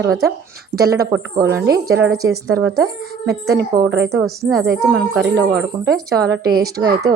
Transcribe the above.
తర్వాత జల్లెడ పట్టుకోవాలండి. జల్లెడ చేసిన తర్వాత మెత్తని పౌడర్ అయితే వస్తుంది. అదైతే మనం కర్రీలో వాడుకుంటే చాలా టేస్ట్గా అయితే.